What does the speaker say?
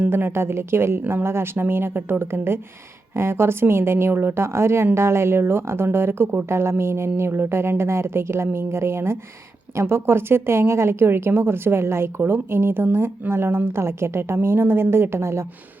കേട്ടോ. അതിലേക്ക് നമ്മളെ കഷ്ണം മീനൊക്കെ ഇട്ട് കൊടുക്കുന്നുണ്ട്. കുറച്ച് മീൻ തന്നെയേ ഉള്ളൂ കേട്ടോ. അവർ രണ്ടാളല്ലേ ഉള്ളൂ, അതുകൊണ്ട് അവർക്ക് കൂട്ടാനുള്ള മീൻ തന്നെയേ ഉള്ളൂ കേട്ടോ. രണ്ട് നേരത്തേക്കുള്ള മീൻ കറിയാണ്. അപ്പോൾ കുറച്ച് തേങ്ങ കലക്കി ഒഴിക്കുമ്പോൾ കുറച്ച് വെള്ളമായിക്കോളും. ഇനി ഇതൊന്ന് നല്ലോണം ഒന്ന് തിളക്കട്ടെ കേട്ടോ. മീനൊന്ന് വെന്ത് കിട്ടണമല്ലോ.